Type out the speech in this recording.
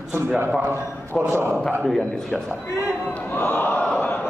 Sembilan kosong, tak ada yang disiasat.